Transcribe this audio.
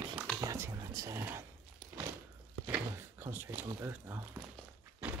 Keep forgetting that I've got to concentrate on both now.